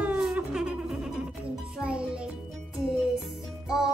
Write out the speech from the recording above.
You can try like this.